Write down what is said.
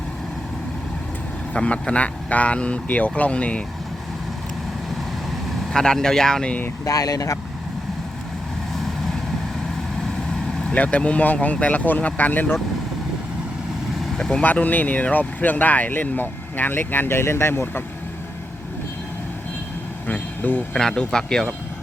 สมรรถนะการเกี่ยวคล่องนี่ ถ้าดันยาวๆนี่ได้เลยนะครับ แล้วแต่มุมมองของแต่ละคนครับการเล่นรถ แต่ผมว่ารุ่นนี้นี่รอบเครื่องได้เล่นเหมาะงานเล็กงานใหญ่เล่นได้หมดครับ นี่ดูขนาดดูฝากเกี่ยวครับ